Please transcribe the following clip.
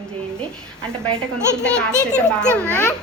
చేయండి. అంటే బయట కొనుక్కుంటే కాస్ట్ అయితే బాగున్నాయి.